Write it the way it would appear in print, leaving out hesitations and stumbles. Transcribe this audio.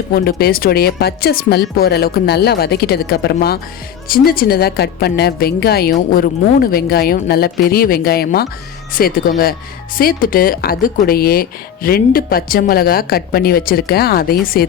பூண்டு பேஸ்டோடைய பச்சை ஸ்மெல் போகிற அளவுக்கு நல்லா வதக்கிட்டதுக்கப்புறமா சின்ன சின்னதாக கட் பண்ண வெங்காயம் ஒரு 3 வெங்காயம் நல்லா பெரிய வெங்காயமாக சேர்த்துக்கோங்க. சேர்த்துட்டு அது கூடயே 2 பச்சை மிளகா கட் பண்ணி வச்சுருக்கேன், அதையும்.